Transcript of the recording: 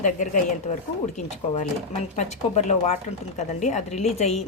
దగ్గరగా అయ్యేంత వరకు ఉడికించుకోవాలి. మనకి పచ్చి కొబ్బరిలో వాటర్ ఉంటుంది కదండి, అది రిలీజ్ అయ్యి.